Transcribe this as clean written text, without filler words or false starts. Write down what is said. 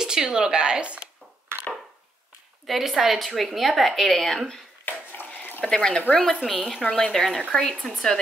These two little guys, they decided to wake me up at 8 a.m., but they were in the room with me. Normally they're in their crates, and so